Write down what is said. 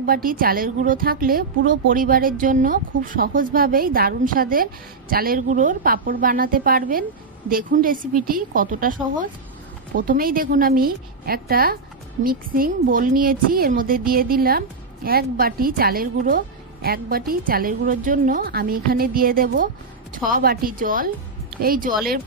বাটি চালের গুঁড়ো থাকলে পুরো পরিবারের জন্য খুব সহজভাবেই দারুণ স্বাদের চালের গুঁড়োর পাঁপড় বানাতে পারবেন। দেখুন রেসিপিটি কতটা সহজ। প্রথমেই দেখুন আমি একটা মিক্সিং বোল নিয়েছি, এর মধ্যে দিয়ে দিলাম এক বাটি চালের গুঁড়ো। এক বাটি চালের গুঁড়োর জন্য আমি এখানে দিয়ে দেব 6 বাটি জল। এই জলের